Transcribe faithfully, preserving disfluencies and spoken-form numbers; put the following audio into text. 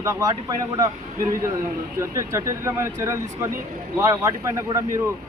వాటిపైన కూడా మీరు చట్ట చట్టరీతమైన చర్యలు తీసుకొని వా- వాటిపైన కూడా మీరు.